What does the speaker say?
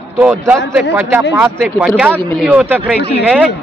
तो 10 से 50, 5 से 50 कितने रुपए की मिलेगी? किलो तक रहती है।